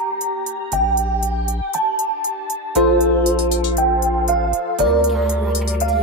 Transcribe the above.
(no speech)